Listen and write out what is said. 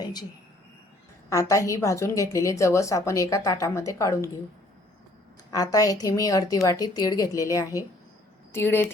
पाहिजे. आता ही भाजून घेतलेली जवस आपण एका ताटामध्ये काढून घेऊ. आता येथे मी अर्धी वाटी तीळ घेतलेले आहे. तीळ येथे.